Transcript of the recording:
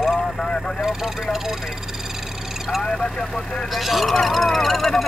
Bwana, fanya huko Laguni. Haya basi apoteza.